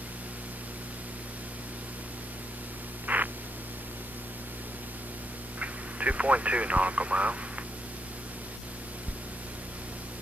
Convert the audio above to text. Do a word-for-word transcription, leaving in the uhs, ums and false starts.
Two point two nautical miles.